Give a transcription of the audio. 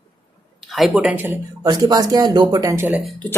High potential है, और इसके पास क्या है, लो पोटेंशियल है। तो।